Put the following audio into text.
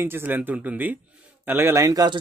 Inches length ఉంటుంది. అలాగే line cost.